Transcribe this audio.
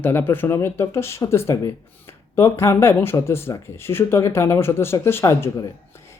তাহলে আপনার সোনামণির ত্বকটা সতেজ থাকবে। ত্বক ঠান্ডা এবং সতেজ রাখে। শিশুর ত্বকে ঠান্ডা এবং সতেজ রাখতে সাহায্য করে।